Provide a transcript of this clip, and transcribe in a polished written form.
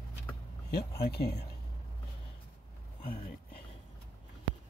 Yep, I can. All right.